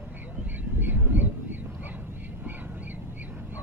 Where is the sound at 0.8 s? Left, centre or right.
Right.